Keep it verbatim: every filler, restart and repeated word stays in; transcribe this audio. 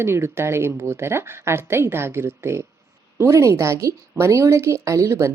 ನೀಡುತ್ತಾಳೆ ಎಂಬುದರ ಅರ್ಥ ಇದಾಗಿರುತ್ತೆ. ಮೂರನೆಯದಾಗಿ, ಮನೆಯೊಳಗೆ ಅಳಿಲು ಬಂದ.